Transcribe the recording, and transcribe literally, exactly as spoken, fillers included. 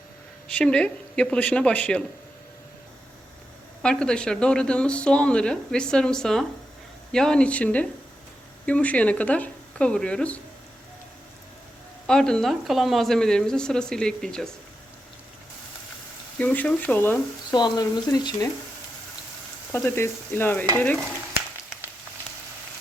Şimdi yapılışına başlayalım. Arkadaşlar, doğradığımız soğanları ve sarımsağı yağın içinde yumuşayana kadar kavuruyoruz. Ardından kalan malzemelerimizi sırasıyla ekleyeceğiz. Yumuşamış olan soğanlarımızın içine patates ilave ederek.